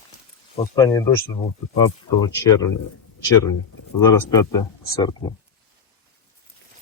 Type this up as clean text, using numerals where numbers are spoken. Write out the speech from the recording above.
Останній дощ тут був 15 червня. Зараз 5 серпня.